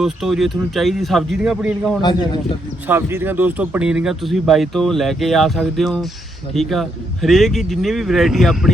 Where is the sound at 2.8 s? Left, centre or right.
Centre.